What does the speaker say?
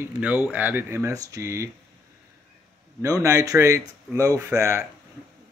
No added MSG, no nitrates, low fat.